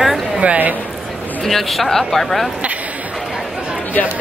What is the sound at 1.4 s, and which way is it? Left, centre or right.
Speech, centre.